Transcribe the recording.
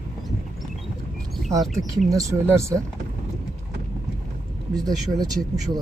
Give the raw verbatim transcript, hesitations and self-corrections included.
Artık kim ne söylerse biz de şöyle çekmiş olalım.